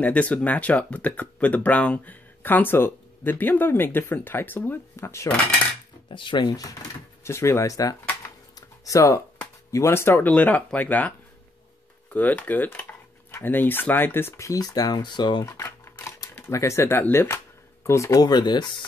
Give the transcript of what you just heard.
That this would match up with the brown console. Did BMW make different types of wood? Not sure. That's strange. Just realized that. So you want to start with the lid up like that. Good, good. And then you slide this piece down. So like I said, that lip goes over this.